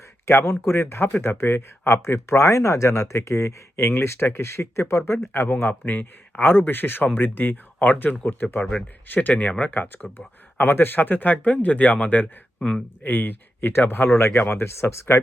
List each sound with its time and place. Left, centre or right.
0.3 s speech: left
3.9 s speech: left
5.6 s speech: left